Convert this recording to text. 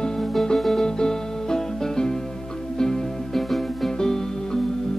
(no speech)